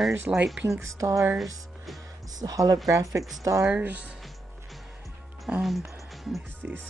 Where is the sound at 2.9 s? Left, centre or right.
Right.